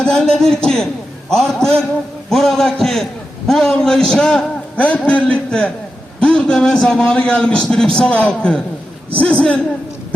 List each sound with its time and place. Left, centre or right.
0.0 s a man's voice: centre
6.1 s a sound: centre
6.6 s a man's voice: centre